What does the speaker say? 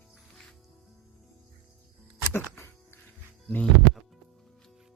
นี่ครับ